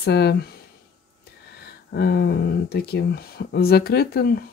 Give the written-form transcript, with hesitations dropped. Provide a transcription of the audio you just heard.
С таким закрытым.